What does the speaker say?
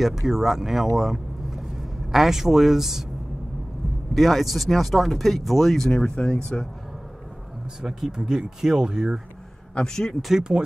Up here right now. Asheville is, yeah, it's just now starting to peak, the leaves and everything. So let's see if I keep from getting killed here. I'm shooting 2.